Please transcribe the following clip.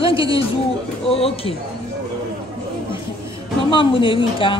Nke ga-ezu oke. Mama m na-eri nke ahụ.